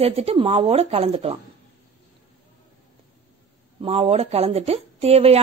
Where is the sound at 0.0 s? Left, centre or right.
Right.